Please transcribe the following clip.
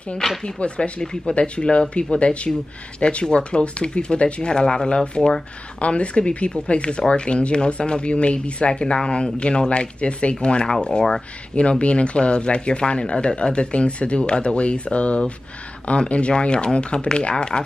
To people, especially people that you love, people that you were close to, people that you had a lot of love for. This could be people, places, or things. You know, some of you may be slacking down on, you know, like just say going out or, you know, being in clubs. Like you're finding other things to do, other ways of enjoying your own company. I